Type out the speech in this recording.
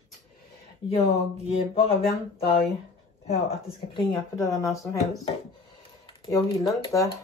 Jag bara väntar på att det ska plinga på dörren när som helst. Jag vill inte.